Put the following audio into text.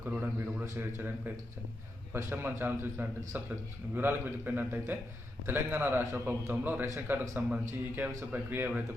కూడా వీడియో కూడా షేర్ చేయడానికి ప్రయత్నించండి. ఫస్ట్ టైం మన ఛానల్ చూసినట్టయితే సబ్స్క్రైబ్ చేసుకోండి. వివరాలకు వెళ్ళిపోయినట్టయితే తెలంగాణ రాష్ట్ర ప్రభుత్వంలో రేషన్ కార్డుకు సంబంధించి ఈకేవైసీ ప్రక్రియ ఎవరైతే